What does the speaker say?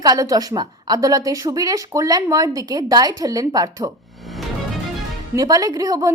কালো চশমা, আদালতে সুবীরেশ কল্যাণময়ের দিকে দায় ঠেললেন পার্থ। নেপালে গৃহবন্দী।